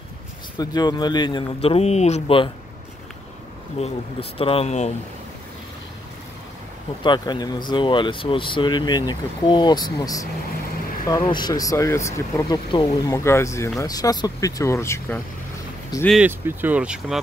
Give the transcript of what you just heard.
Стадиона Ленина «Дружба» был гастроном. Вот так они назывались. Вот «Современника», «Космос». Хороший советский продуктовый магазин. А сейчас вот «Пятерочка». Здесь «Пятерочка». На